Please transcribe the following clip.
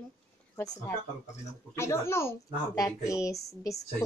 What's that? Magkakaroon kami ng I don't know. That is biscuit.